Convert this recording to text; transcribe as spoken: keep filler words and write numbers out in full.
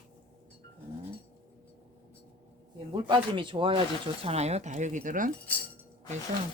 물 빠짐이 좋아야지 좋잖아요, 다육이들은. 그래서.